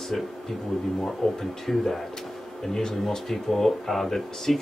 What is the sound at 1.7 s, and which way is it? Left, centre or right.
A man's voice, centre.